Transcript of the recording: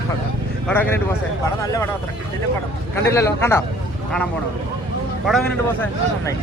പടം എങ്ങനെയുണ്ട് ബോസേ? പടം നല്ല പടം, അത്ര കിട്ടില്ല പടം. കണ്ടില്ലല്ലോ, കണ്ടോ? കാണാൻ പോണോ? പടം എങ്ങനെയുണ്ട് ബോസേ? നന്നായി.